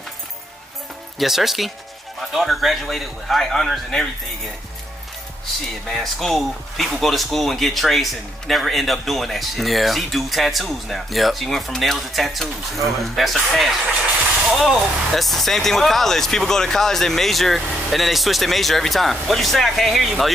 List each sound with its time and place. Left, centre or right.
1.1 s speech: centre
5.9 s speech: centre